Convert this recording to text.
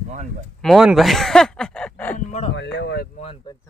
Mohanbhai.